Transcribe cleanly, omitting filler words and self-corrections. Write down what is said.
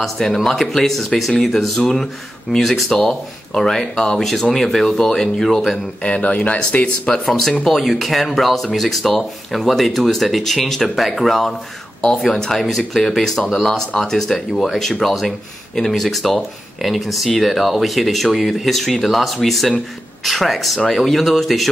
And the marketplace is basically the Zune music store, all right, which is only available in Europe and United States. But from Singapore, you can browse the music store, and what they do is that they change the background of your entire music player based on the last artist that you were actually browsing in the music store. And you can see that over here they show you the history, the last recent tracks, all right, or even though they show